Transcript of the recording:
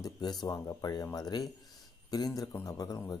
பேசுவாங்க பழைய மாதிரி. பிரிந்திருக்கும் நபர்கள் உங்கள்